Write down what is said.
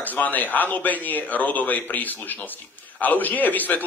Takzvané hanobenie rodovej príslušnosti. Ale už nie je vysvetlenie.